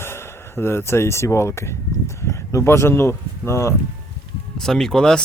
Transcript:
цієї сівалки. Ну, бажано на самі колеса.